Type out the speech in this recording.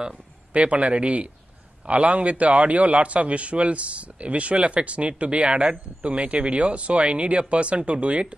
பே பண்ண ready. Along with audio, lots of visual effects need to be added to make a video. So I need a person to do it.